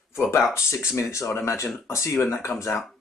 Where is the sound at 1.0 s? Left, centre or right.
Left.